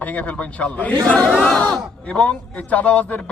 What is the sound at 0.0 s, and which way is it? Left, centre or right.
A man's voice, left.